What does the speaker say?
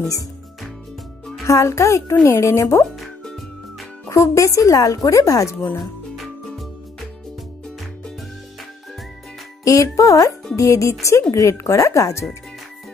হালকা একটু নেড়ে নেব, খুব বেশি লাল করে ভাজবো না। এরপর দিয়ে দিচ্ছি গ্রেট করা গাজর।